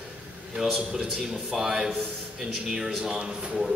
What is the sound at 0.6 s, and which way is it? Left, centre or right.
A man's voice, centre.